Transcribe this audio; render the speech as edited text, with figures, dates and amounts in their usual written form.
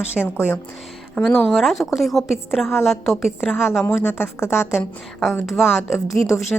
Машинкою. Минулого разу, коли його підстригала, то підстригала, можна так сказати, в дві довжини.